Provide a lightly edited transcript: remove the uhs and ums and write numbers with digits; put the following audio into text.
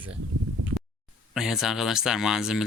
Evet arkadaşlar, malzeme.